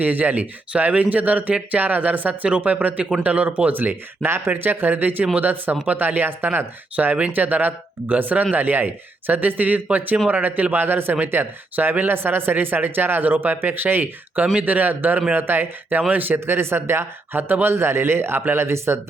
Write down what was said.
तेजी आली. सोयाबीनचे दर थेट 4700 रुपये प्रति क्विंटलवर पोहोचले. नाफेडच्या खरेदीची मुदत संपत आली असतानाच सोयाबीनच्या दरात घसरण झाली आहे. सद्यस्थितीत पश्चिम वराड्यातील बाजार समित्यात सोयाबीनला सरासरी 4500 रुपयापेक्षाही कमी दर मिळत आहे. त्यामुळे शेतकरी सध्या हतबल झालेले आपल्याला दिसत.